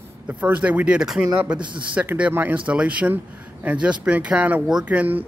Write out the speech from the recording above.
The first day we did a cleanup, but this is the second day of my installation, and just been kind of working.